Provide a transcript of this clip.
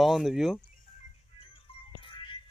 బాగుంది వ్యూ.